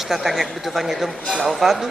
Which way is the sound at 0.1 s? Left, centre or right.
Centre.